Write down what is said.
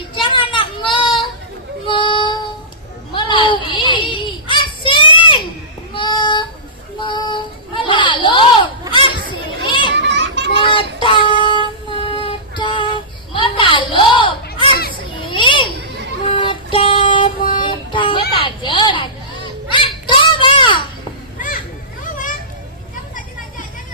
Cang anak melali. Asing. Melalung. Asing. Mata, mata. Matalung. Asing. Mata, mata. Matajen. Mata, Bang.